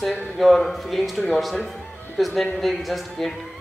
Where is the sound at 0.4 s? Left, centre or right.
Centre.